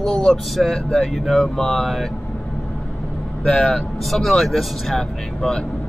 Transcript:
A little upset that, you know, that something like this is happening, but